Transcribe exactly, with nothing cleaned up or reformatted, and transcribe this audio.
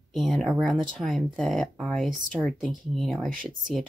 And around the time that I started thinking, you know, I should see a